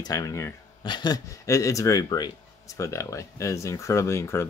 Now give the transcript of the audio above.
Time in here. It's very bright. Let's put it that way. It is incredibly, incredibly.